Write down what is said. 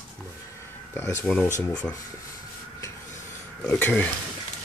That is one awesome woofer. Okay.